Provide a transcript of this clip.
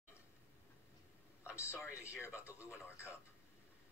I'm sorry to hear about the Luinor Cup.